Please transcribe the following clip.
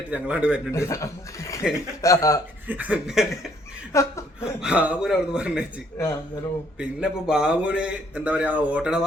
ഞങ്ങളാണ്ട് വരുന്നുണ്ട്. അങ്ങനെ ബാബുവിനെ അവിടുന്ന് പറഞ്ഞു. പിന്നെ ഇപ്പൊ ബാബുവിന് എന്താ പറയാ, ഓട്ടട.